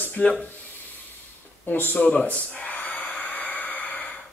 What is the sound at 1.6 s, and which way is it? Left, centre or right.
Speech, left.